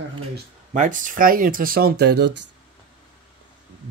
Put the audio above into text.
Geweest. Maar het is vrij interessant, hè, dat.